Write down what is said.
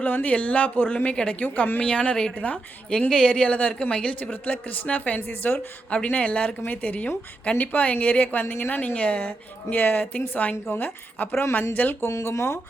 வந்து எல்லா பொருளுமே கிடைக்கும். கம்மியான ரேட்டு தான். எங்கள் ஏரியாவில் தான் இருக்குது. மகிழ்ச்சிபுரத்தில் கிருஷ்ணா ஃபேன்சி ஸ்டோர் அப்படின்னா எல்லாருக்குமே தெரியும். கண்டிப்பாக எங்கள் ஏரியாவுக்கு வந்தீங்கன்னா நீங்கள் இங்கே திங்ஸ் வாங்கிக்கோங்க. அப்புறம் மஞ்சள், குங்குமம்,